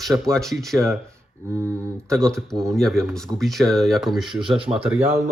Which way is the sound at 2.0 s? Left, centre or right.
Centre.